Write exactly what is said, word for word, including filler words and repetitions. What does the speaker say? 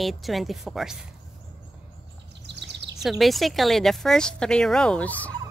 twenty-fourth. So basically the first three rows.